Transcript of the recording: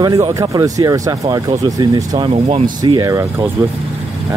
I've only got a couple of Sierra Sapphire Cosworth in this time and one Sierra Cosworth.